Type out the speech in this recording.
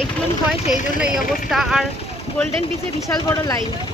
Cyclone হয় সেই জন্য এই অবস্থা। আর গোল্ডেন বিচে বিশাল বড় লাইন।